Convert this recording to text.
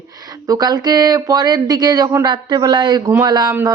তো কালকে পরের দিকে যখন রাত্রেবেলায় ঘুমালাম,